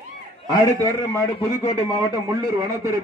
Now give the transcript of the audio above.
அடுத்து வர்ற மாடு புதுக்கோட்டை மாவட்டம் முள்ளூர் வனத்துறை.